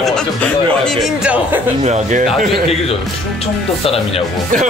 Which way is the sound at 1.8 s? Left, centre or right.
Right.